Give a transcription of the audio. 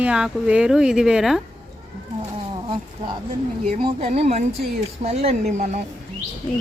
ఆకు వేరు, ఇది వేరా? కాదండి, ఏమో కానీ మంచి స్మెల్ అండి. మనం.